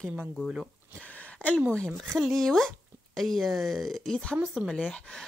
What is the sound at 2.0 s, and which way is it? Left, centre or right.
Speech, centre.